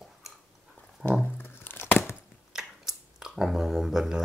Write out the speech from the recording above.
Ha. Van benne.